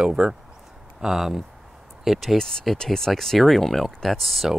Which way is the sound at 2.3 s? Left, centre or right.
Centre.